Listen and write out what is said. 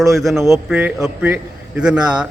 ಇದನ್ನು ಒಪ್ಪಿ ಅಪ್ಪಿ ಇದನ್ನು.